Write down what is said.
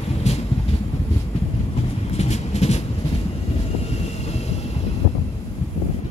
(no speech)